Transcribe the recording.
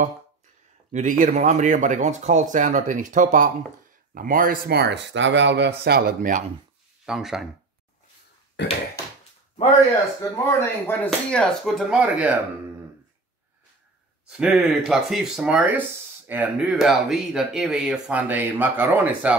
Nu de Iea mol aunrieren, bat dee gaunz kolt sent, daut dee nich toopbacken. Na, morjes, morjes, doa well wie Salad moaken. Dankscheen. Morjes, good morning, buenos dias, guten Morgen. Et es nu Klock 5 zemorjes un nu well wie daut äwaje von de Macaroni Salad.